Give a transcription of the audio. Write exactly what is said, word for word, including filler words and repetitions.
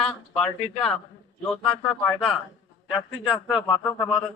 बार्टीच्या योजनांचा फायदा जास्तीत जास्त मातंग समाजात.